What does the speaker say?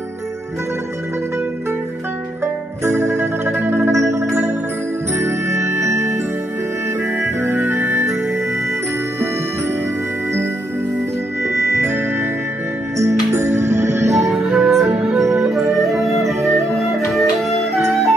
(no speech)